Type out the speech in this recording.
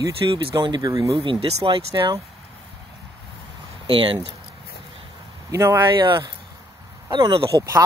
YouTube is going to be removing dislikes now. And, you know, I don't know the whole